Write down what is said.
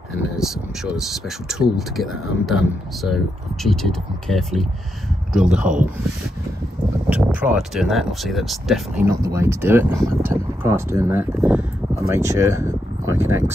And I'm sure there's a special tool to get that undone, so I've cheated and carefully drilled a hole. But prior to doing that, obviously that's definitely not the way to do it, but prior to doing that, I made sure I could